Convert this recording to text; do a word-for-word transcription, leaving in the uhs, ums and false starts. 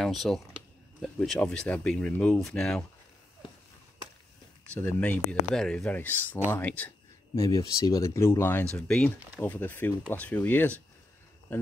Council, which obviously have been removed now. So there may be the very, very slight, maybe you have to see where the glue lines have been over the few last few years. And